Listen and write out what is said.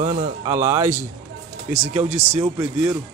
A laje. Esse aqui é o Dirceu, o pedreiro.